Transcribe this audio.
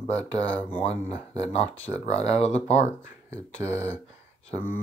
But one that knocks it right out of the park. It's